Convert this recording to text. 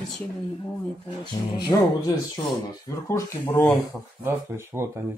Ой, это очень. Ну, вот здесь что у нас? Верхушки бронхов, да, то есть вот они.